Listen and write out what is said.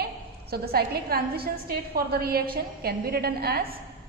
So the cyclic transition state for the reaction can be written as